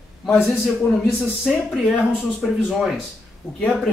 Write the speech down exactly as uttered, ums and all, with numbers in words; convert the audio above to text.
Mas esses economistas sempre erram suas previsões. O que é